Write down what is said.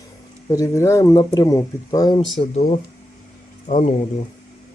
Перевіряємо напряму, підпаємося до аноду.